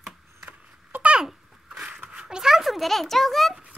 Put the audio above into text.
일단 우리 사은품들은 조금.